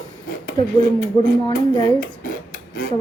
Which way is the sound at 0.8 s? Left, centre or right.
Left.